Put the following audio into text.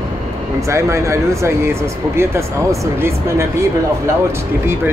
Und sei mein Erlöser, Jesus. Probiert das aus und lest mal in der Bibel auch laut die Bibel.